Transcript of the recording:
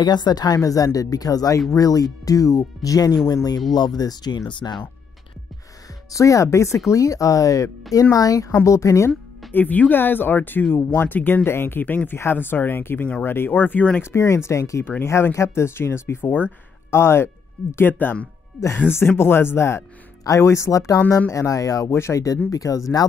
I guess that time has ended because I really do genuinely love this genus now. So yeah, basically, in my humble opinion, if you guys are to want to get into ant keeping, if you haven't started ant keeping already, or if you're an experienced ant keeper and you haven't kept this genus before, get them. Simple as that. I always slept on them, and I wish I didn't, because now